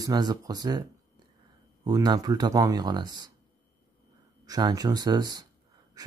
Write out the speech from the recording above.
Emas deb qolsa, undan pul topolmay qolasiz. O'shaning uchun siz.